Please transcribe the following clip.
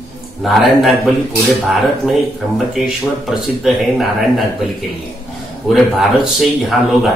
नारायण नागबली पूरे भारत में त्र्यंबकेश्वर प्रसिद्ध है नारायण नागबली के लिए। पूरे भारत से यहाँ लोग।